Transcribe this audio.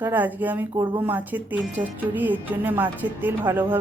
আজকে আমি করব মাছের তেল চচ্চড়ি। এর জন্য মাছের তেল ভালোভাবে